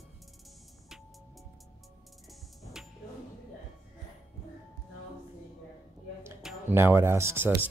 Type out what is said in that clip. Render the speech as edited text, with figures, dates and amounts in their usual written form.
Now it asks us